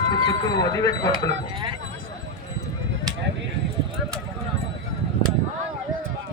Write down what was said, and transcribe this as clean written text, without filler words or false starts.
చిక్కు వదిలిపెట్టుకోవచ్చు.